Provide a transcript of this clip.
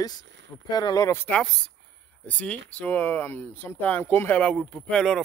Preparing a lot of stuffs. You see, so sometimes Kom Herbal will prepare a lot of.